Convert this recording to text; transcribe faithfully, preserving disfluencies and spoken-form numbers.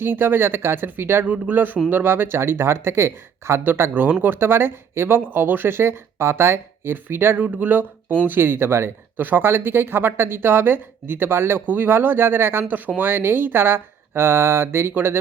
নিতে হবে যাতে গাছের ফিডার রুটগুলো সুন্দরভাবে চারিধার থেকে খাদ্যটা গ্রহণ করতে পারে এবং অবশেষে পাতায় এর ফিডার রুটগুলো পৌঁছিয়ে দিতে পারে। তো সকালের দিকেই খাবারটা দিতে হবে, দিতে পারলে খুবই ভালো। যাদের একান্ত সময় নেই তারা দেরি করে দেবে।